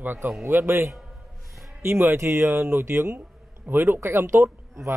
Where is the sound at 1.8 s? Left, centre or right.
Right.